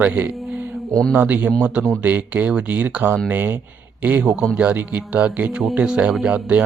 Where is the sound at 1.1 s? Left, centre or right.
Right.